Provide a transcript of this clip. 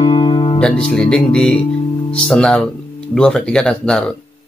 Dan disliding di senar 2 fret 3 dan senar